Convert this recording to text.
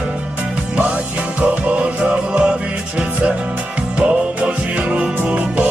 Матінко Божа, владичице, поможи руку.